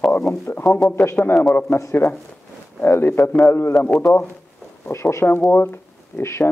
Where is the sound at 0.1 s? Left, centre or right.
Left.